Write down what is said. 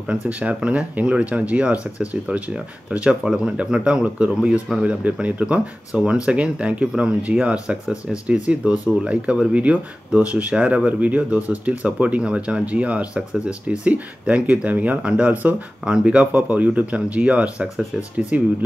ஃப்ரெண்ட்ஸுக்கு share பண்ணுங்கள். எங்களோட channel GR success தொடர்ச்சியாக follow பண்ணுங்க. டெஃபினட்டாக உங்களுக்கு ரொம்ப யூஸ்ஃபுல்லான video update பண்ணிட்டு இருக்கோம். So once again thank you from GR Success STC. Those who like our video, those who share our video, those who still supporting our channel GR Success STC, thank you, thank you all. And also on behalf of our YouTube channel GR Success STC, we would